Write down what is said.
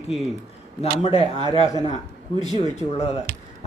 നമ്മുടെ ആരാധന കുരിശ് വെച്ചുള്ളത്.